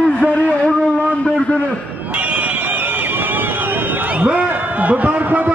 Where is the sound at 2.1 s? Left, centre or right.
Right.